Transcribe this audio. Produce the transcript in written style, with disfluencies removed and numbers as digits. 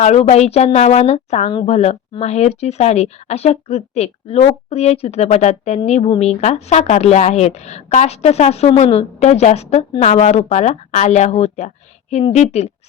काळूबाईच्या नावानं चांगभलं, माहेरची साडी अशा कित्येक लोकप्रिय चित्रपटात त्यांनी भूमिका साकारल्या आहेत. काष्ट सासू म्हणून त्या जास्त नावारूपाला आल्या होत्या. हिंदीतील.